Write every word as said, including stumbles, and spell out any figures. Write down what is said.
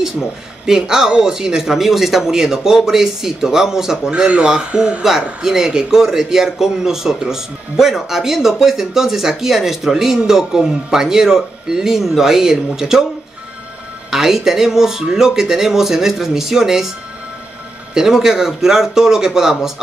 Bien, ah, oh, sí, nuestro amigo se está muriendo, pobrecito, vamos a ponerlo a jugar, tiene que corretear con nosotros. Bueno, habiendo puesto entonces aquí a nuestro lindo compañero, lindo ahí el muchachón, ahí tenemos lo que tenemos en nuestras misiones. Tenemos que capturar todo lo que podamos.